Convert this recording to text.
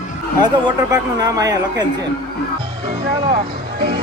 આ તો વોટર પાર્કનું નામ અહીંયા લખેલ છે. ચાલો.